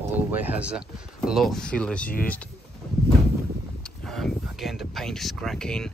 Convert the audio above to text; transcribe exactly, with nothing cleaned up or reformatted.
Hallway has a, a lot of fillers used. Um, again, the paint is cracking.